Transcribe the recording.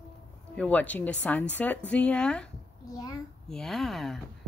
You're watching the sunset, Zia? Yeah. Yeah.